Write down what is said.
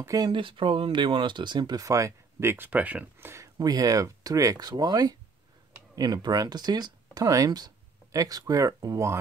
Okay, in this problem they want us to simplify the expression. We have 3xy in the parentheses times x squared y.